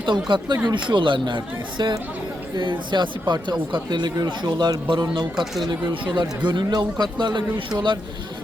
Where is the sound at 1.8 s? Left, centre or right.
Right.